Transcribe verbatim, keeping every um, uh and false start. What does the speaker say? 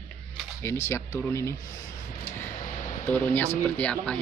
Ini siap turun ini. Turunnya seperti apa?